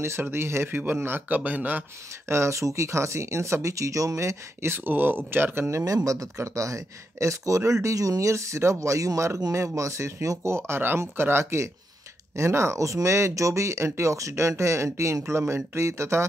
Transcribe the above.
सर्दी, है फीवर, नाक का बहना, सूखी खांसी, इन सभी चीज़ों में इस उपचार करने में मदद करता है। एस्कोरिल D junior syrup वायु मार्ग में मांसपेशियों को आराम करा के, है ना, उसमें जो भी एंटीऑक्सीडेंट है, एंटी इन्फ्लामेटरी तथा